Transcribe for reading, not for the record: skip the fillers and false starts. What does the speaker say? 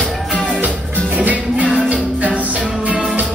En mi habitación.